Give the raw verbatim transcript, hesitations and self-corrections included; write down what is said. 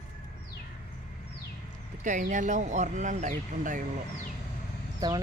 ഇത് കഴിഞ്ഞെല്ലാം ഒരെണ്ണം ഉണ്ടായിട്ടുണ്ടായുള്ളൂ. ഇത്തവണ.